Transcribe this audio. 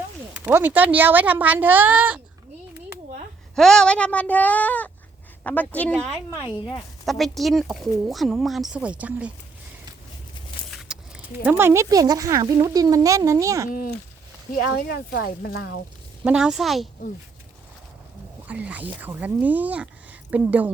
โอ้ยมีต้นเดียวไว้ทำพันธุ์เถอะ มีหัว เฮ้อไว้ทำพันธุ์เถอะตามมากิน ย้ายใหม่เนี่ย ตามไปกินโอ้โหหนุมานสวยจังเลยแล้วทำไมไม่เปลี่ยนกระถางพี่นุชดินมันแน่นนะเนี่ย พี่เอาให้เราใส่มะนาว มะนาวใส่ อืม อะไรเขาละเนี่ย เป็นดง